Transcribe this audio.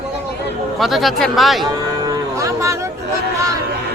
কত চাচ্ছেন ভাই?